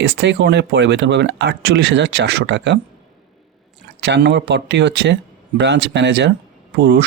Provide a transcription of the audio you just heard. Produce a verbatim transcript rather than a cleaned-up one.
স্থায়ীকরণের পরে বেতন পাবেন আটচল্লিশ হাজার চারশো টাকা। চার নম্বর পদটি হচ্ছে ব্রাঞ্চ ম্যানেজার, পুরুষ।